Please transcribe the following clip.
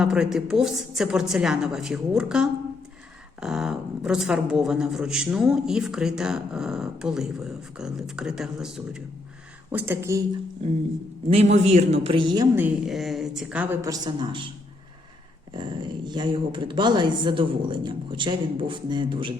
Пройти повз. Це порцелянова фігурка, розфарбована вручну і вкрита поливою, вкрита глазур'ю. Ось такий неймовірно приємний, цікавий персонаж. Я його придбала із задоволенням, хоча він був не дуже.